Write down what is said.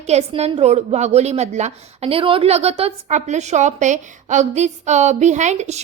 Kesnand road, वाघोलीमधला आणि road लगतच आपलं शॉप आहे, अगदीच बिहाइंड.